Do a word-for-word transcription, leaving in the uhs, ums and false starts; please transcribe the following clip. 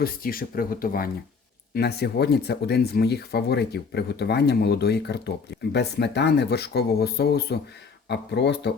Простіше приготування. На сьогодні це один з моїх фаворитів приготування молодої картоплі. Без сметани, вершкового соусу, а просто.